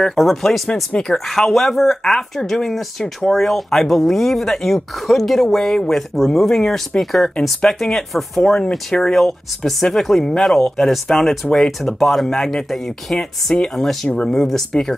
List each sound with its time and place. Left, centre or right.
0.1 s speech: centre
8.4 s speech: centre
14.0 s speech: left
14.3 s speech: centre